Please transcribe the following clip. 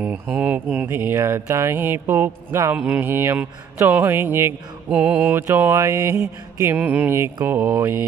ฮุกเทียใจปุกกำเหียมจอยยิกอูจอยกิมยิโกย